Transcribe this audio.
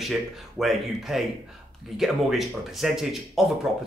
Where you get a mortgage on a percentage of a property.